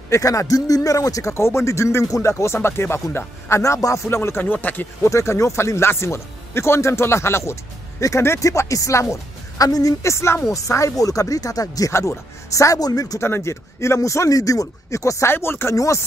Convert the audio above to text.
I ka naa dindiŋ mereŋo cika ka wo bondi dindiŋ kundaa, ka wo samba keebaa kundaa. A niŋ a baa fulaŋolu ka ɲoo taki, woto i ka ɲoo faliŋ laasiŋo la. I ko wo nte ntolu la halakoo ti. I ka naa i tiba Isilaamoo la. Anduŋ ɲiŋ Isilaamoo saayiboolu kabiriŋ i taata jihaadoo la, saayiboolu minnu tuta naŋ jee to, i la musoolu niŋ i diŋolu, i ko saayiboolu ka ɲoo